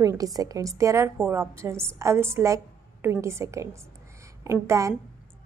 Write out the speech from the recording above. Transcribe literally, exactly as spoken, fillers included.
twenty seconds. There are four options. I will select twenty seconds and then